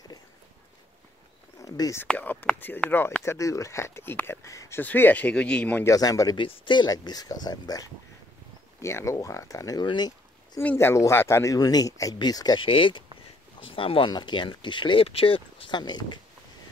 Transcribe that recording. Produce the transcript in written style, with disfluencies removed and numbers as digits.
Büszke apuci, hogy rajtad ülhet, igen. És ez hülyeség, hogy így mondja az ember, hogy tényleg büszke az ember. Ilyen lóhátán ülni, minden lóhátán ülni egy büszkeség. Aztán vannak ilyen kis lépcsők, aztán még.